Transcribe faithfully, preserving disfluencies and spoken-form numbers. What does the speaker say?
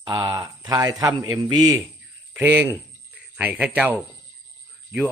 อ่าถ่ายทำ เอ็ม วี เพลง ให้เข้าเจ้า อยู่.